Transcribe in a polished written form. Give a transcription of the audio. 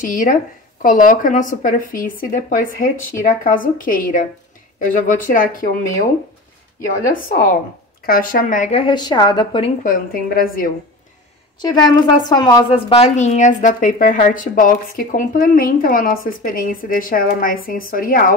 Tira, coloca na superfície e depois retira caso queira. Eu já vou tirar aqui o meu. E olha só, caixa mega recheada por enquanto, em Brasil. Tivemos as famosas balinhas da Paper Heart Box, que complementam a nossa experiência e deixam ela mais sensorial.